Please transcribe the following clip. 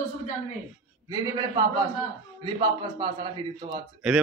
295। नहीं, पहले पापा नहीं, पापा पास वाला, फिर तो बात।